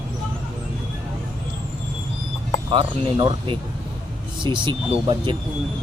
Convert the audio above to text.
Carne Norte. Sisig low budget.